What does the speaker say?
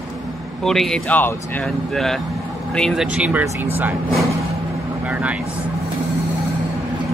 Pulling it out and clean the chambers inside. Very nice.